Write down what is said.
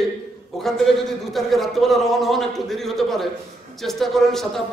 ওখান থেকে যদি 2 তারিখে রাত্রেবেলা রওনা হন একটু দেরি হতে পারে, চেষ্টা করেন।